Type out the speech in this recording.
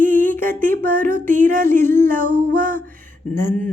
ಈ ಗತಿ ಬರುತ್ತಿರಲಿಲ್ಲವ್ವ. ನನ್ನ.